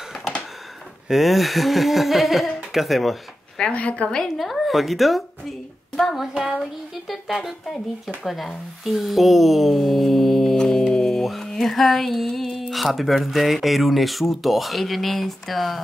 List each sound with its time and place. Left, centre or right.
1.0 s speech: centre
3.7 s a woman's voice: left
4.4 s speech: centre